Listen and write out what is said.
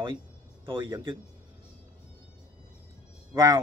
Tôi dẫn chứng. Vào.